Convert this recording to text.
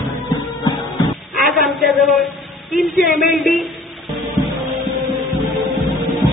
आज आमच्याजवळ 300 MLD.